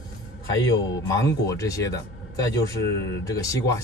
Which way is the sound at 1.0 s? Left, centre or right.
Centre.